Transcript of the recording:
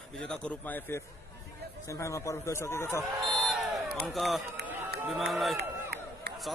विजेताको रूपमा एफएफ सेमिफाइनलमा प्रवेश गरिसकेको छ। अङ्क विमानलाई।